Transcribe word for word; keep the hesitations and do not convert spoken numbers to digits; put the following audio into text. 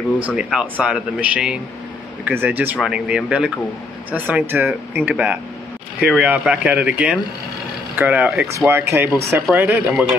On the outside of the machine because they're just running the umbilical. So that's something to think about. Here we are back at it again. Got our X Y cable separated and we're going